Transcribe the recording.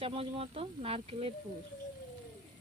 চামচ মতো নারকেলের পুর।